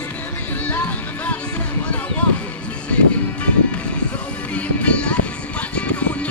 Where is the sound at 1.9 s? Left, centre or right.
Left.